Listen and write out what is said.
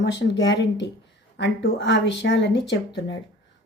Promotion guarantee అంటూ ఆ విషయాలన్నీ చెప్తున్నాడు.